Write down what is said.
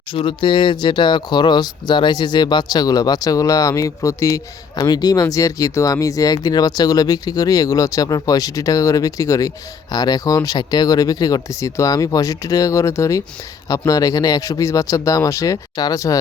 শুরুতে যেটা খরচ দাঁড়াইছে যে বাচ্চাগুলা আমি ডিম আনছি আর কি। তো আমি যে একদিনের বাচ্চাগুলো বিক্রি করি এগুলো হচ্ছে আপনার 65 টাকা করে বিক্রি করি, আর এখন 60 টাকা করে বিক্রি করতেছি। তো আমি 65 টাকা করে ধরি, আপনার এখানে 100 পিস বাচ্চার দাম আসে 6,500।